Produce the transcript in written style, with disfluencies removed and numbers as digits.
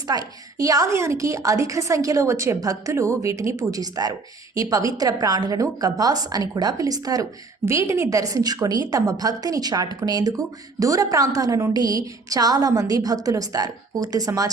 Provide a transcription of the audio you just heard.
ఈ ఆలయానికి అధిక సంఖ్యలో వచ్చే భక్తులు వీటిని పూజిస్తారు. ఈ పవిత్ర ప్రాణులను కబాస్ అని కూడా పిలుస్తారు. వీటిని దర్శించుకొని తమ భక్తిని చాటుకునేందుకు దూర ప్రాంతాల నుండి చాలా మంది భక్తులు వస్తారు. పూర్తి సమాచారం.